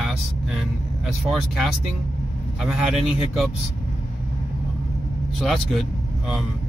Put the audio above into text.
And as far as casting, I haven't had any hiccups, so that's good.